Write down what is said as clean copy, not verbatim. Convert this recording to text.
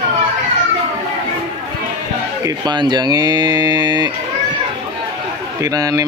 Iki panjange pirangane.